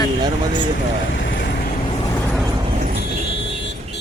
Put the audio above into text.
नर्मदे हर.